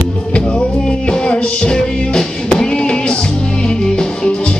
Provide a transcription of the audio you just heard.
No more shame, be sweet.